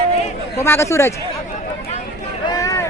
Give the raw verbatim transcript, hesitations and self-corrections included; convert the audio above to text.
हो माग सूरज.